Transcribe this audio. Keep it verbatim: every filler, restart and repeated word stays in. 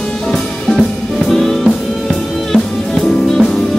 (no speech)